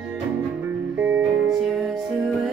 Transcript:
Just the